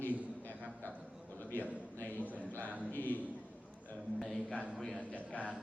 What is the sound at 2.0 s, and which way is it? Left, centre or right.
Speech, left.